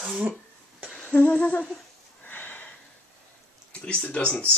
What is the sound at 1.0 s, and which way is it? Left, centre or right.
Speech, left.